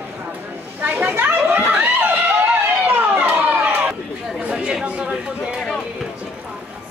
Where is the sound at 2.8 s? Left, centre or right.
Right.